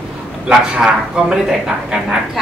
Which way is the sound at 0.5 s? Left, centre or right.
Centre.